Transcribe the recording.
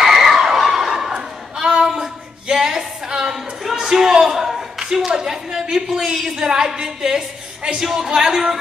Yes, she will definitely be pleased that I did this, and she will gladly